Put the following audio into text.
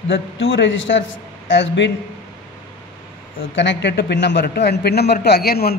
The two resistors has been connected to pin number 2, and pin number 2 again one.